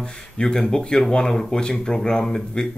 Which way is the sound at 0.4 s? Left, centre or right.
Left.